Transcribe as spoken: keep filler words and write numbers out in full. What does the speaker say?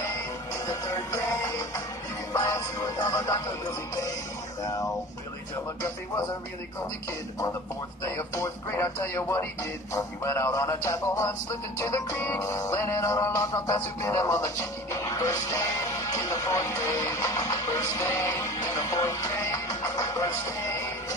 In the third grade, you can buy a shoe without a doctor bills he paid. Now, Billy Joe McGuffey was a really clumsy kid. On the fourth day of fourth grade, I tell you what he did. He went out on a tadpole hunt, slipped into the Creek, landed on a log, rock fast who bit him on the cheek. He needed first aid in the fourth grade. First aid in the fourth grade. First aid.